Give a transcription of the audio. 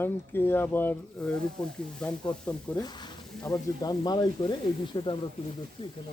ধানকে আবার রোপণ কি ধান কর্তন করে আবার যে ধান মাড়াই করে এই বিষয়টা আমরা তুলে ধরছি এখানে।